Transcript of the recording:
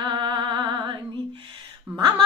Mama.